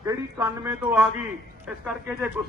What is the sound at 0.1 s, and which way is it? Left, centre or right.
Speech, centre.